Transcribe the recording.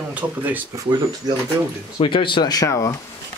On top of this before we looked at the other buildings. We go to that shower.